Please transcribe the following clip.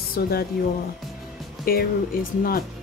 So that your Eyru is not